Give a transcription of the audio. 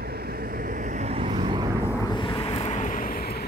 (no speech)